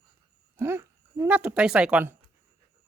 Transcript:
ฮะน่าตกใจใส่ก่อน